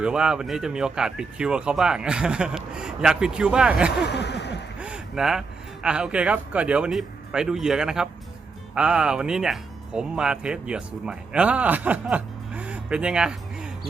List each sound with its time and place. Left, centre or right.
0.0 s speech: centre
4.0 s a sound: left
4.8 s speech: centre